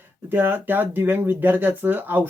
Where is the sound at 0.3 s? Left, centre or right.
Right.